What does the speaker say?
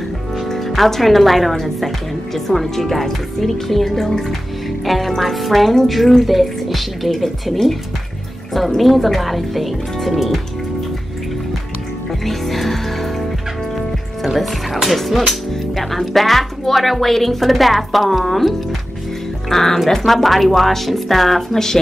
I'll turn the light on in a second. Just wanted you guys to see the candles. And my friend drew this and she gave it to me. So it means a lot of things to me. So this is how this looks. Got my bath water waiting for the bath bomb. That's my body wash and stuff, my